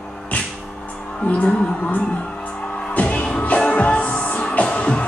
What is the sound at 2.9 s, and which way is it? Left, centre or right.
Music, left.